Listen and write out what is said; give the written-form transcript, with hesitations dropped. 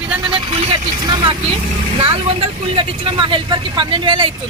విధంగానే కూలి కట్టించిన మాకు 400 కూలి కట్టించిన మా హెల్పర్కి 12,000 అవుతుంది.